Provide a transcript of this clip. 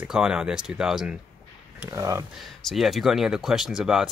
The car now, the S2000. So yeah, if you've got any other questions about